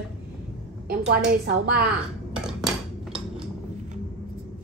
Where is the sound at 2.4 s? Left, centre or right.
Centre.